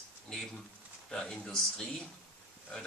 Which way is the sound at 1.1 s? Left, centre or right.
Centre.